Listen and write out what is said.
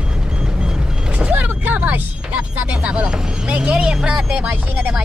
Ușor, mă, cavaș! Ia fiți atenți acolo. Șmecherie, frate, mașină de mașină.